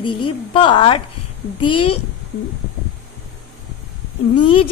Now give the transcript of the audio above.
But they need.